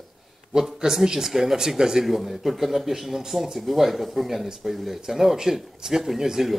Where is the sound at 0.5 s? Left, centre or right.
Centre.